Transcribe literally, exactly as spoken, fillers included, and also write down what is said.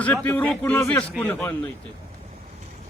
Вже півроку на вишку не гонно йти.